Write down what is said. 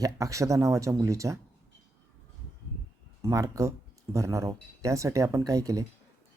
ह्या अक्षदा नावाच्या मुलीच्या मार्क भरणार आहोत. त्यासाठी आपण काय केले?